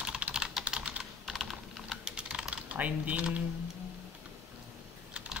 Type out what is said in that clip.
Binding.